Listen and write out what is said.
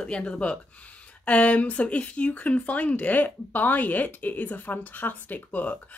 At the end of the book. So if you can find it, buy it. It is a fantastic book.